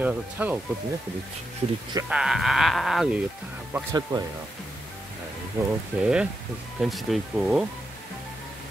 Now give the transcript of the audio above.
차가 없거든요. 근데 줄이 쫙 여기 다 꽉 찰 거예요. 이렇게 벤치도 있고.